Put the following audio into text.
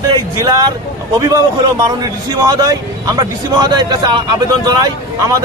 এই জেলার অভিভাবক হলো মাননীয় ডিসি মহোদয়। আমরা ডিসি মহোদয়ের কাছে আবেদন জানাই আমাদের।